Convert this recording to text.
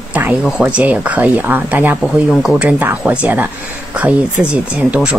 打一个活结也可以啊。大家不会用钩针打活结的，可以自己先动手。